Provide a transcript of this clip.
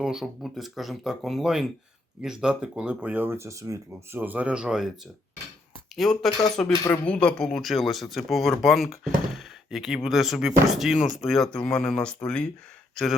Того, щоб бути, скажімо так, онлайн і ждати, коли появиться світло. Все, заряджається. І от така собі приблуда получилася. Це повербанк, який буде собі постійно стояти в мене на столі. Через